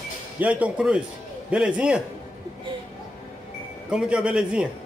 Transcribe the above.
E aí, Tom Cruise? Belezinha? Como que é o belezinha?